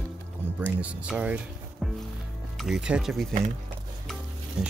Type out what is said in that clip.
I'm gonna bring this inside, reattach everything, and